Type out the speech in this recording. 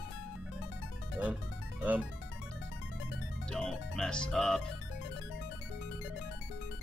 Don't mess up.